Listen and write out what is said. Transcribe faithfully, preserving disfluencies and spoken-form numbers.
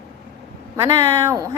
มะนาว